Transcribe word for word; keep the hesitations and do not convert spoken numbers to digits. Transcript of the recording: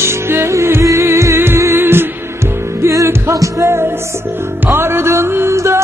Değil bir kafes ardında.